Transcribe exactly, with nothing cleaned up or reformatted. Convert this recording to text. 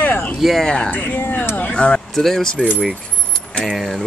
Yeah. Yeah. All right. Today was Spirit Week, and